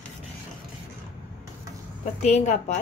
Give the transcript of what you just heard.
இப்போ தேங்காய் பால்.